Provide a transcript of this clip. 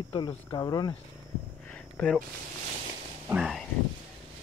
Los cabrones. Pero ay.